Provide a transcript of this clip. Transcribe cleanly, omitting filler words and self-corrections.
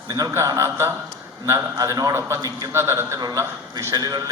നിങ്ങൾ കാണാത്ത എന്നാൽ അതിനോടൊപ്പം നിൽക്കുന്ന തരത്തിലുള്ള വിഷ്വലുകളിലേക്ക്.